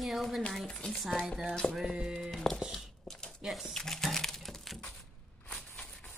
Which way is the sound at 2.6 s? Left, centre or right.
Centre.